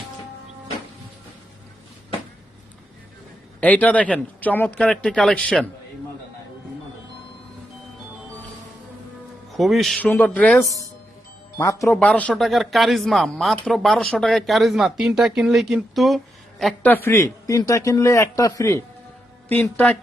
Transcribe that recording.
এইটা দেখেন, চমৎকার একটি কালেকশন, খুবই সুন্দর ড্রেস, মাত্র 1200 টাকার কারিজমা, মাত্র 1200 টাকায় কারিজমা। তিনটা কিনলেই কিন্তু একটা ফ্রি, তিনটা কিনলে একটা ফ্রি, তিনটা।